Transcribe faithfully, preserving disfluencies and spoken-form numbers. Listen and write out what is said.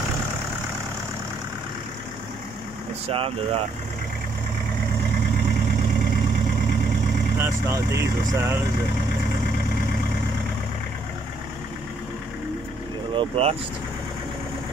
The sound of that. That's not a diesel sound, is it? Get a little blast.